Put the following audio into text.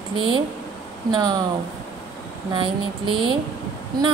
એટલે 9, 9 એટલે 9.